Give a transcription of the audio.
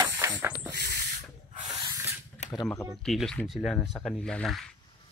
At para makapagkilos din sila na sa kanila lang.